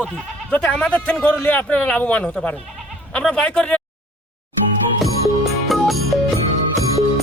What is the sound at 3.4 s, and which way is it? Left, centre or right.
Speech, left.